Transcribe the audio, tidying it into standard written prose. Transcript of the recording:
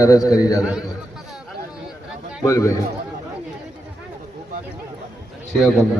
અરજ કરી જાતો. બોલ ભાઈ, છે.